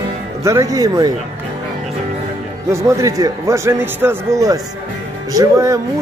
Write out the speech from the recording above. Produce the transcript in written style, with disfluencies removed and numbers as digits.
Дорогие мои, ну смотрите, ваша мечта сбылась. Живая музыка.